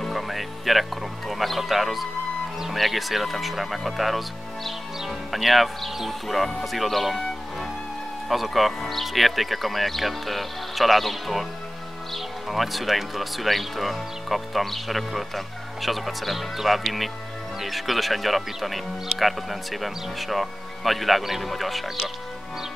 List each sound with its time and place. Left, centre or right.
0.0 s speech: centre